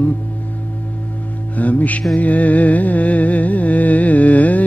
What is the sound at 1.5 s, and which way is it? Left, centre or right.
Music, left.